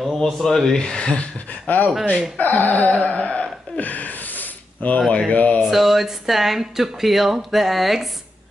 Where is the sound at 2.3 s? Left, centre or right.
Left.